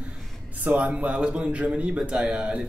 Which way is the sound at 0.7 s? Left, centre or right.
Right.